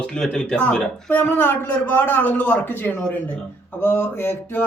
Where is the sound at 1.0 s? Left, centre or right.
Left.